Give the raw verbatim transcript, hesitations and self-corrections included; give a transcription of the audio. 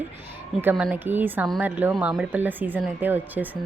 ఇంకా మనకి సమ్మర్లో మామిడి పళ్ళ సీజన్ అయితే వచ్చేసింది.